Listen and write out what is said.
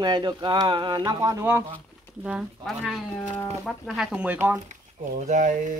Này được 5 con đúng không? Vâng. Bắt hai thùng 10 con. Cổ dài.